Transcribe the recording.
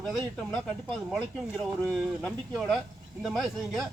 விதையிட்டோம்னா கண்டிப்பாக அது முளைக்குங்கிற ஒரு நம்பிக்கையோட இந்த மாதிரி செய்யுங்க.